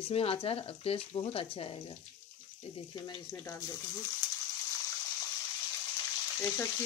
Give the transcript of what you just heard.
इसमें अचार टेस्ट बहुत अच्छा आएगा। ये देखिए मैं इसमें डाल देता हूँ। ये सब चीज़।